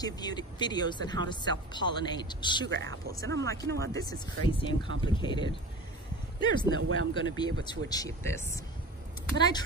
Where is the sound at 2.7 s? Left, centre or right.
Right.